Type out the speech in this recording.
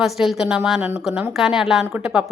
First వెళ్తున్నామా అని అనుకున్నాము. కానీ అలా అనుకుంటే పప్పు.